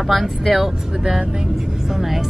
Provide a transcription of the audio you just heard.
Up on stilts with the things. So nice.